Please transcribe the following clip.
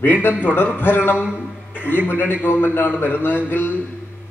വീണ്ടും തുടർഭരണം ഈ മുന്നണി ഗവൺമെൻറ്റാണ് വരുന്നതെങ്കിൽ.